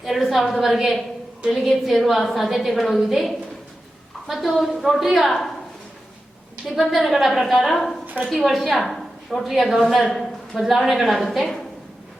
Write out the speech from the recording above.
2000ದವರೆಗೆ delegate ಸೇರುವ ಸಾಧ್ಯತೆಗಳು ಇದೆ. ಮತ್ತು ರೋಟರಿಯ ನಿಬಂಧನೆಗಳ ಪ್ರಕಾರ ಪ್ರತಿ ವರ್ಷ ರೋಟರಿಯ ಗವರ್ನರ್ ಬದಲಾವಣೆಗಳಾಗುತ್ತೆ.